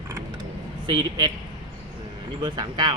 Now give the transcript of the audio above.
41นี่เบอร์39